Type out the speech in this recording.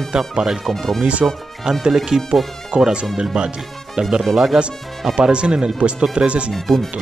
Para el compromiso ante el equipo Corazón del Valle. Las verdolagas aparecen en el puesto 13 sin puntos.